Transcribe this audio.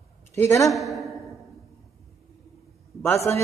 ठीक है ना, बात समझ।